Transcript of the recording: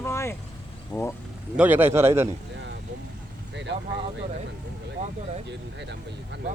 โอ้เราอยากได้เท่าไหร่เดี๋ยวนี้ ผมให้ดำไป ยืนให้ดำไปอีกพันหนึ่ง